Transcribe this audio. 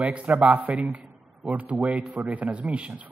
Extra buffering or to wait for retransmissions.